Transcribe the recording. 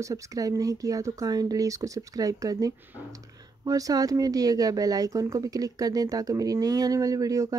Subscribe नहीं किया तो काइंडली इसको सब्सक्राइब कर दें और साथ में दिए गए बेल आइकन को भी क्लिक कर दें ताकि मेरी नई आने वाली वीडियो का।